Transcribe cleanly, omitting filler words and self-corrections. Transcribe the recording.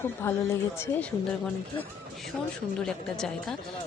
খুব ভালো লেগেছে সুন্দরবন গিয়ে, ভীষণ সুন্দর একটা জায়গা।